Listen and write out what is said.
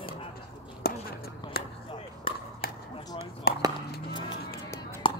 What's Ryan's last name?